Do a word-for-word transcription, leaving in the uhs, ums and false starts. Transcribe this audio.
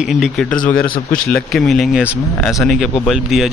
Indicators वगैरह सब कुछ लग के मिलेंगे इसमें, ऐसा नहीं कि आपको बल्ब दिया।